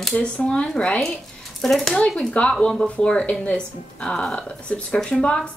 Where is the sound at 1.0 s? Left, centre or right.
Centre.